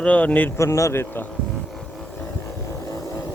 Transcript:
નિર્ભર ન રહેતા.